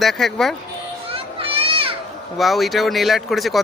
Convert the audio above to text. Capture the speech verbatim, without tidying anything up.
দেখা একবার। ওয়াও, এটাও নেল আর্ট করেছে। কত।